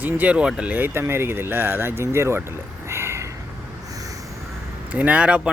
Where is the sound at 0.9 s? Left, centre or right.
Right.